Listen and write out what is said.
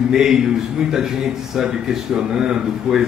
E-mails, muita gente, sabe, questionando coisas.